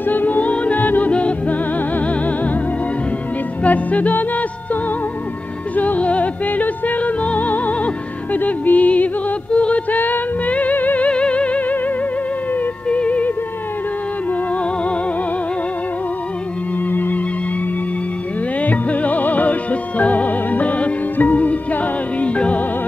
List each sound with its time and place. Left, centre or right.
0.0 s music: left
3.6 s music: left
5.8 s music: left
9.9 s music: left
11.1 s music: left
12.8 s music: left
16.9 s music: left
18.6 s music: left